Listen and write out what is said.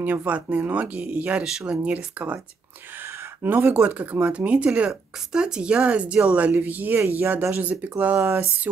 Меня ватные ноги, и я решила не рисковать. Новый год, как мы отметили. Кстати, я сделала оливье, я даже запекла.